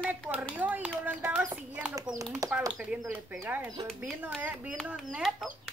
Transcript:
Me corrió y yo lo andaba siguiendo con un palo queriéndole pegar. Entonces vino Neto.